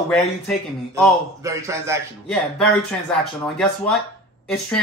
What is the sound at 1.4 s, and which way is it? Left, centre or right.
A man's voice, centre.